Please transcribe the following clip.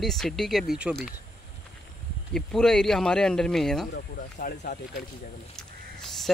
City के बीचों बीच। ये पूरा एरिया हमारे अंडर में ही है ना? पूरा पूरा 7.5 एकड़ की जगह में।